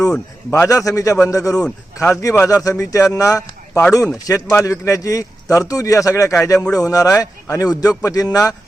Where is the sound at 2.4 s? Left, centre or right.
Left.